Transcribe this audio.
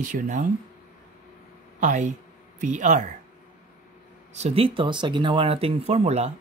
Ng IPR. So dito sa ginawa nating formula,